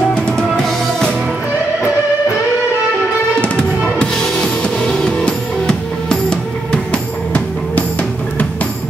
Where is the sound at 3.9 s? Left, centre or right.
Centre.